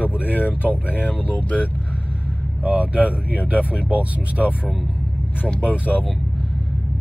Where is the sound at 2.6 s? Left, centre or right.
Right.